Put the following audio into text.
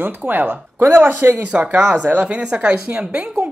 Junto com ela. Quando ela chega em sua casa, ela vem nessa caixinha bem